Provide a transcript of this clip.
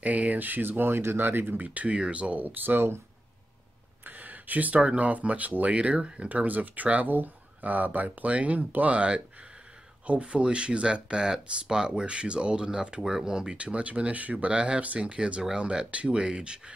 and she's going to not even be 2 years old. So she's starting off much later in terms of travel by plane, but hopefully she's at that spot where she's old enough to where it won't be too much of an issue. But I have seen kids around that 2 age.